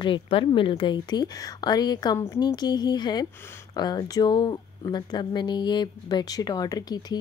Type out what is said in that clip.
Rate पर मिल गई थी। और ये कंपनी की ही है जो मतलब मैंने ये बेडशीट ऑर्डर की थी।